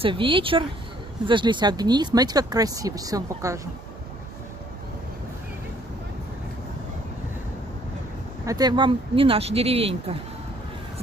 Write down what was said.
Вечер, зажглись огни. Смотрите, как красиво. Сейчас вам покажу. Это вам не наша деревенька.